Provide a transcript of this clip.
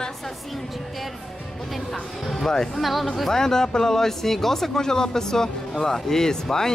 Sozinho o dia inteiro. Vou tentar. Vai. Vai andar pela loja sim, igual você congelou a pessoa. Olha lá. Isso, vai.